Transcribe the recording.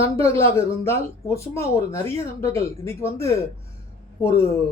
நண்பர்களாக இருந்தால் ஒரு சும்மா ஒரு நிறைய நண்பர்கள் இன்றைக்கி வந்து ஒரு